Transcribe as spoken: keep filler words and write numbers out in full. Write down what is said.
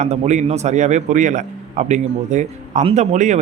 அந்த மொழி இன்னும் சரியாகவே புரியலை. அப்படிங்கும்போது அந்த மொழியை.